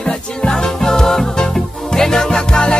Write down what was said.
Chilango enangakale.